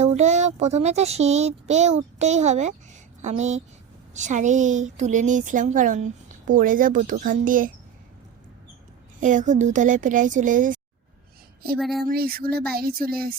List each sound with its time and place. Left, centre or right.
0.0 s speech: right
9.2 s speech: right
11.8 s a sound: centre
12.0 s speech: right